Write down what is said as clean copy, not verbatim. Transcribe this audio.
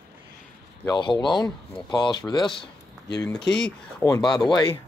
Y'all hold on. We'll pause for this. Give him the key. Oh, and by the way,